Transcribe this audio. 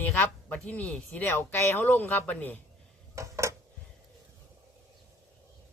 นี่ครับบัดที่นี่สีแดงไก่เฮาลงครับบัดนี้